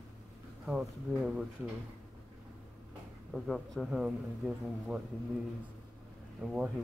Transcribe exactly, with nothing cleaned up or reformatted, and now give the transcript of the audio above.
How to be able to look up to him and give him what he needs and what he.